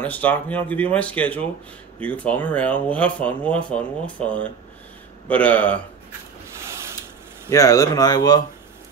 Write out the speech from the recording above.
To stalk me, I'll give you my schedule. You can follow me around. We'll have fun. We'll have fun. We'll have fun. But yeah, I live in Iowa.